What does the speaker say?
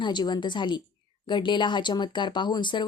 जिवंत झाली. घडलेला हा चमत्कार पाहून सर्व.